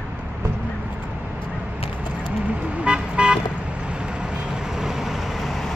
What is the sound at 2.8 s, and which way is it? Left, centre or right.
Vehicle, centre.